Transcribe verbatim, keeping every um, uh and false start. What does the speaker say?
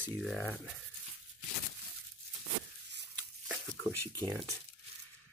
See that? Of course you can't.